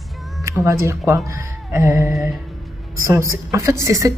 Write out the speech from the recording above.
On va dire quoi? En fait, c'est cette